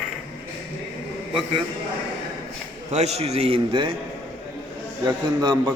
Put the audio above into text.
Bakın, taş yüzeyinde yakından bak.